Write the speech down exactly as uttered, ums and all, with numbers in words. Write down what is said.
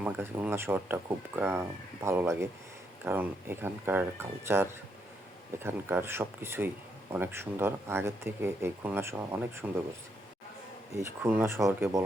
আমার কাছে খুলনা শহরটা খুব ভালো লাগে, কারণ এখানকার কালচার, এখানকার সব কিছুই অনেক সুন্দর। আগের থেকে এই খুলনা শহর অনেক সুন্দর করছে। এই খুলনা শহরকে বলা।